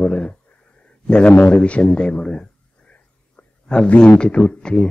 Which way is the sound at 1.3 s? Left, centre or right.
Left.